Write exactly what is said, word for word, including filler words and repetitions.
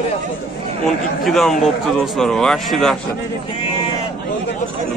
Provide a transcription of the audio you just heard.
o'n ikkidan bo'pti do'stlar, vashi dahshat.